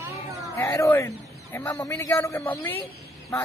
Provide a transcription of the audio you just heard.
Heroine. એમાં મમ્મીને કહેવાનું કે મમ્મી.